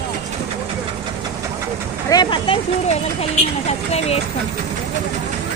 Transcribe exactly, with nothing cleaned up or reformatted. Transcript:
రేపు అత్తం చూడు, ఎవరి సెల్ సబ్స్క్రైబ్ చేసుకోండి.